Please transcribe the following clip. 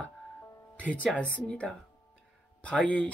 되지 않습니다. 바위.